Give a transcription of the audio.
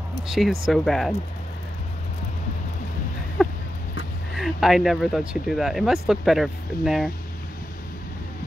She is so bad. I never thought she'd do that. It must look better in there.